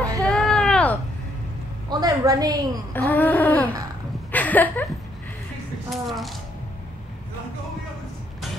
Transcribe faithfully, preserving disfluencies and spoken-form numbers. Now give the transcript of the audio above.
Hell? All that running. Ah. Uh.